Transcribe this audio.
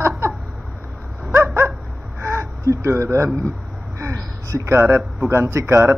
Jidoran. Sigaret, bukan sigaret.